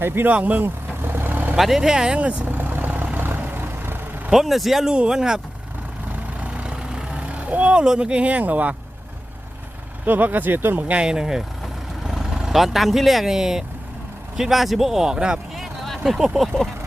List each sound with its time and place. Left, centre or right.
0.0 s speech: right
0.3 s speech: right
0.6 s vehicle: right
1.5 s speech: centre
2.1 s speech: right
2.5 s vehicle: right
4.3 s speech: centre
6.1 s vehicle: right
6.7 s vehicle: centre; by 8.7 s right
10.1 s speech: right
11.0 s speech: centre
15.5 s vehicle: centre
16.1 s speech: centre